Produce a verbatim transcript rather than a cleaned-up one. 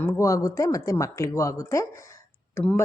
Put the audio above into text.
ನಮಗೂ ಆಗುತ್ತೆ ಮತ್ತು ಮಕ್ಕಳಿಗೂ ಆಗುತ್ತೆ. ತುಂಬ.